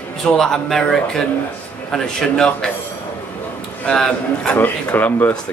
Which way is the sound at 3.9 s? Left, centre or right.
Centre.